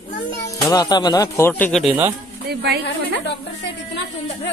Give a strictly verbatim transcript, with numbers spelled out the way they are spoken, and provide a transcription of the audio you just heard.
ᱱᱚᱣᱟ ᱦᱟᱛᱟᱣ ᱢᱮ ᱱᱚᱜᱼᱚᱭ ᱯᱷᱳᱨ ᱴᱤ ᱜᱟᱹᱰᱤ ᱱᱚᱜᱼᱚᱭ। बाइक डॉक्टर सेठ इतना सुंदर।